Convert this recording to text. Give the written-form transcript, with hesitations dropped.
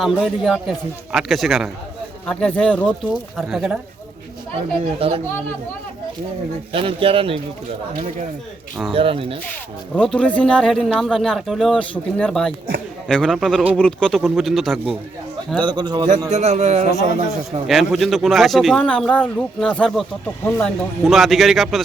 আমরা এদিকে আটকেছি। আটকাছে কারা? আটকেছে রতু আর কাকাটা। রতু রেছিন আর হেডির নাম জানি, আর একটা হলো সুকিন্নের ভাই। এখন আপনাদের অবরোধ কতক্ষণ পর্যন্ত থাকবো? এখন পর্যন্ত কোনো আসেনি? যতক্ষণ আমরা লোক না ছাড়বো ততক্ষণ লাইন বন্ধ। কোনো আধিকারিক আপনাদের